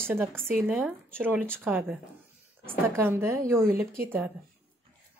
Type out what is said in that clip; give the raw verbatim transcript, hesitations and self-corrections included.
Ichida qilsanglar chiroyli chiqadi. Stakanda yoyilib ketadi.